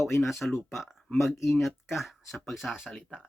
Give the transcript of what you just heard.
Ay nasa lupa, mag-ingat ka sa pagsasalita.